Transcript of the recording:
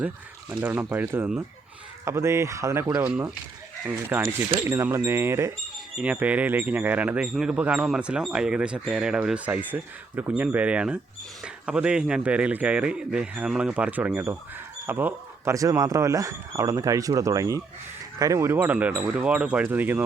നല്ലവണ്ണം പഴുത്ത് നിന്ന്. അപ്പോൾ ദേ അതിനെ കൂടെ ഒന്ന് നിങ്ങൾക്ക് കാണിച്ചിട്ട് ഇനി നമ്മൾ നേരെ ഇനി ആ പേരയിലേക്ക് ഞാൻ കയറാണ്. ദേ നിങ്ങൾക്കിപ്പോൾ കാണുമ്പോൾ മനസ്സിലാവും ആ ഏകദേശം പേരയുടെ ഒരു സൈസ്, ഒരു കുഞ്ഞൻ പേരയാണ്. അപ്പോൾ ദേ ഞാൻ പേരയിൽ കയറി ദേ നമ്മളങ്ങ് പറിച്ചു തുടങ്ങി കേട്ടോ. അപ്പോൾ പറിച്ചത് മാത്രമല്ല അവിടെ നിന്ന് കഴിച്ചുകൂടെ തുടങ്ങി. കാര്യം ഒരുപാടുണ്ട് കേട്ടോ, ഒരുപാട് പഴുത്ത് നിൽക്കുന്ന.